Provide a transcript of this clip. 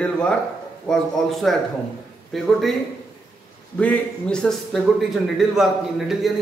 Needlework was also at home. Peggotty भी, Mrs पेगोटी जो needle work की, निडल यानी।